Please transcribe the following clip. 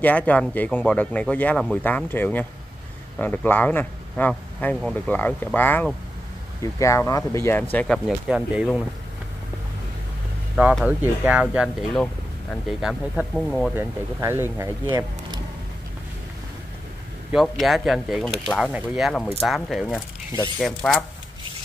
Giá cho anh chị con bò đực này có giá là 18 triệu nha. Đực lỡ nè, thấy không? Thấy con đực lỡ chà bá luôn. Chiều cao nó thì bây giờ em sẽ cập nhật cho anh chị luôn nè. Đo thử chiều cao cho anh chị luôn. Anh chị cảm thấy thích muốn mua thì anh chị có thể liên hệ với em. Chốt giá cho anh chị con đực lỡ này có giá là 18 triệu nha. Đực kem Pháp.